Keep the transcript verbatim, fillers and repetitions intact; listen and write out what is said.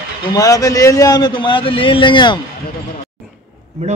तुम्हारा तो ले लिया हमने, तुम्हारा तो ले ही लेंगे हम।